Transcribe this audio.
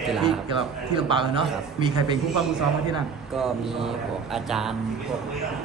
กีฬาครับ ที่ลำปางเลยเนาะ ครับ มีใครเป็นคู่ปล้ำคู่ซ้อมบ้างที่นั่น ก็มีพวกอาจารย์พวก